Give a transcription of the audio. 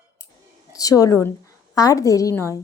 চলুন, আর দেরি নয়।